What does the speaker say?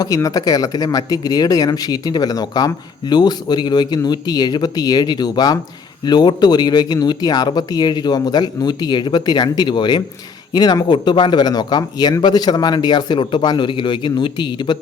നമുക്ക് ഇന്നത്തെ കേരളത്തിലെ മറ്റ് ഗ്രേഡ് ഇനം ഷീറ്റിന്റെ വില നോക്കാം. ലൂസ് ഒരു കിലോയ്ക്ക് 177 രൂപ, ലോട്ട് ഒരു കിലോയ്ക്ക് 167 രൂപ മുതൽ 172 രൂപ വരെ. ഇനി നമുക്ക് ഒട്ടുപാലിന്റെ വില നോക്കാം. 80% DRCയിൽ ഒട്ടുപാലിന് ഒരു കിലോയ്ക്ക് 120.